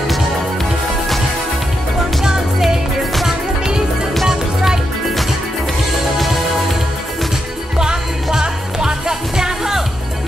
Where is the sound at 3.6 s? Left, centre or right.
Centre.